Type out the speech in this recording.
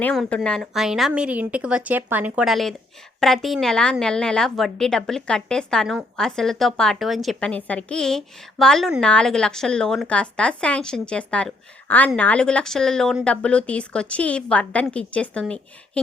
ఉంటున్నాను. అయినా మీరు ఇంటికి వచ్చే పని కూడా లేదు. ప్రతి నెల నెల నెల వడ్డీ డబ్బులు కట్టేస్తాను అసలుతో పాటు అని చెప్పనేసరికి వాళ్ళు 4 లక్షల లోన్ కాస్త శాంక్షన్ చేస్తారు. ఆ 4 లక్షల లోన్ డబ్బులు తీసుకొచ్చి వర్ధన్కి ఇచ్చేస్తుంది.